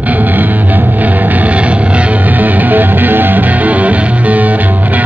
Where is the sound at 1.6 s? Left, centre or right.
Right.